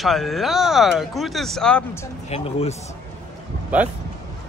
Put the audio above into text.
Schala, gutes Abend. Henrus. Was?